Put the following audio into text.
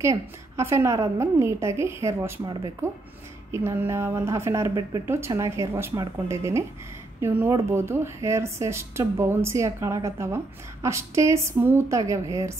Okay, half an hour ಆದಮೇಲೆ ನೀಟಾಗಿ hair wash ಮಾಡಬೇಕು. ಈಗ ನಾನು ಒಂದು half an hour ಬಿಟ್ಬಿಟ್ಟು ಚೆನ್ನಾಗಿ ಹೇರ್ ವಾಶ್ ಮಾಡ್ಕೊಂಡಿದ್ದೀನಿ. ನೀವು ನೋಡ್ಬೋದು ಹೇರ್ಸ್ ಎಷ್ಟು ಬೌನ್ಸಿಯಾಗಿ ಕಾಣಕತ್ತಾವ, ಅಷ್ಟೇ ಸ್ಮೂತ್ ಆಗ್ಯಾವ ಹೇರ್ಸ್.